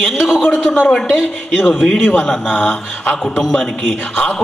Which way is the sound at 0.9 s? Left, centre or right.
Centre.